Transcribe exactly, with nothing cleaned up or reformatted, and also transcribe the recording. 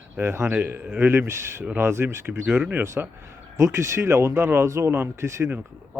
E, hani öyleymiş, razıymış gibi görünüyorsa bu kişiyle ondan razı olan kişinin